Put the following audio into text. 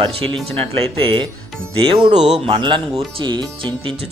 పరిశీలించినట్లయితే దేవుడు మనలను గూర్చి చింతించు.